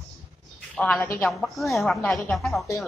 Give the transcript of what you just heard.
Bảo hành là trong vòng bất cứ sản phẩm nào trong vòng tháng đầu tiên.